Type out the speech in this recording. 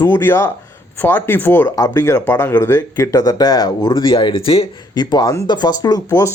சூர்யா 44 அப்படிங்கிற படங்கிறது கிட்டத்தட்ட உறுதி ஆயிடுச்சு. இப்போ அந்த first look post.